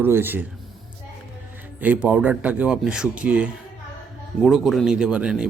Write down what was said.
রয়েছে। এই পাউডারটাকেও আপনি শুকিয়ে গুঁড়ো করে নিতে পারেন।